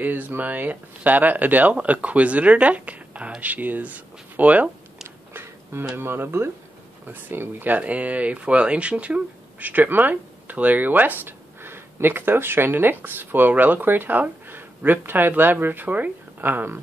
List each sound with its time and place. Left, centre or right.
0.0 s speech: right
5.0 s a sound: right
5.9 s speech: right